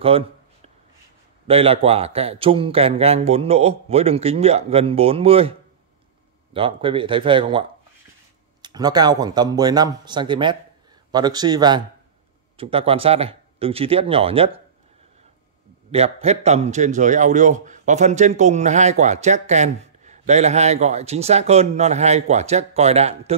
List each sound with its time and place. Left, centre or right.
0.0 s a sound: right
1.5 s a man's voice: right
8.6 s a man's voice: centre
15.9 s a man's voice: right